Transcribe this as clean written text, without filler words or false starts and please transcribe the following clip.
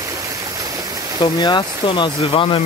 To miasto nazywane